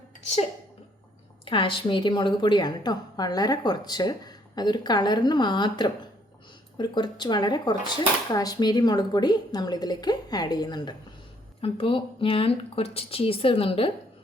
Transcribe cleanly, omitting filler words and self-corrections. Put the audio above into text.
കുറച്ച് കാശ്മീരി മുളക് പൊടിയാണ് കേട്ടോ, വളരെ കുറച്ച്, അതൊരു കളറിന് മാത്രം ഒരു കുറച്ച്, വളരെ കുറച്ച് കാശ്മീരി മുളക് പൊടി നമ്മളിതിലേക്ക് ആഡ് ചെയ്യുന്നുണ്ട്. അപ്പോൾ ഞാൻ കുറച്ച് ചീസ് ഇടുന്നുണ്ട്.